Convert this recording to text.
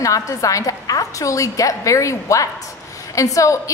Not designed to actually get very wet. And so